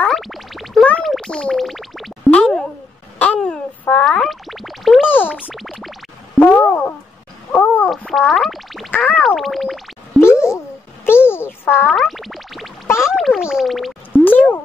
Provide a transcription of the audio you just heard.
Monkey. N, N for nest. O, O for owl. P, P for penguin. Q.